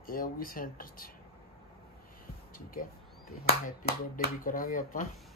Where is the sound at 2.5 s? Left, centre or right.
Left.